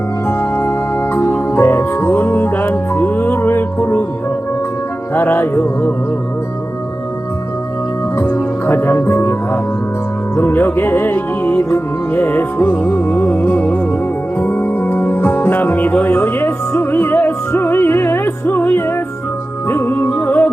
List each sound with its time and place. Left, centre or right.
0.3 s music: left
5.1 s music: left
8.2 s music: left